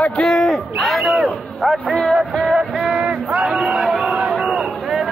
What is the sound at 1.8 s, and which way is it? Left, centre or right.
Music, centre.